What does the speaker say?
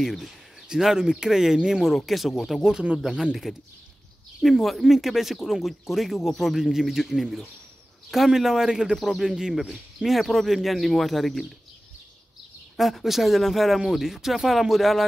Hirde. Si naa ɗum mi créé numéro keso goo, ta gooto noddan hannde kadi. Min keɓe sikku ɗon ko réglugo problème ji mi joƴƴinimmi ɗo. Ka min lawa réglude problème ji yimɓe ɓe. Min hay problème ji an ɗi mi wata réglude. Ah, Ustaz lan faala moodi. Sa faala moodi ala.